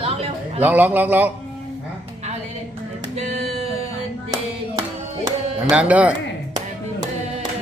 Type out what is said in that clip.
ร้องเร็ว ร้องร้องร้องร้อง เอาเลย Birthday ดังๆเด้อ Happy.